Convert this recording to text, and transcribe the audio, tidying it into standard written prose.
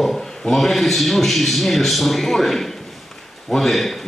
Уловити цілющі зміни структури води.